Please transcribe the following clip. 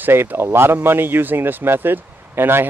Saved a lot of money using this method, and I